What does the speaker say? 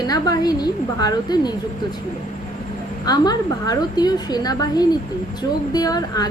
সেনাবাহিনী ভারতে নিযুক্ত ছিল। আমার ভারতীয় সেনাবাহিনীতে যোগ দেওয়ার আগে।